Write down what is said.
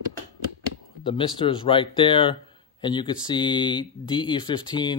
The MiSTer is right there, and you could see DE15.